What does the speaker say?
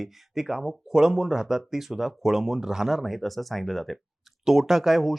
ती कामं खोळंबून राहतात, ती सुद्धा खोळंबून राहणार नाहीत असं सांगितलं जाते. तोटा काय होऊ?